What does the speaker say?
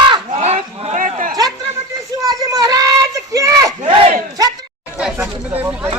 Chhatrapati Shivaji Maharaj की.